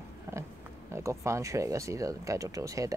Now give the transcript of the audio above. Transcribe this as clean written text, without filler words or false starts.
係谷翻出嚟嗰時就繼續做車頂。